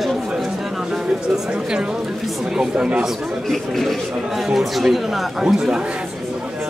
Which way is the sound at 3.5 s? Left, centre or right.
Centre.